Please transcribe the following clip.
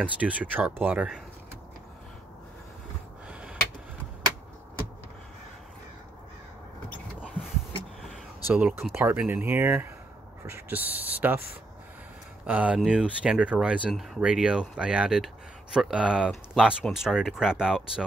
Transducer chartplotter. So a little compartment in here for just stuff. New standard Horizon radio I added. For, last one started to crap out, so